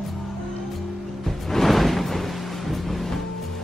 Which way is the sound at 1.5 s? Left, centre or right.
Centre.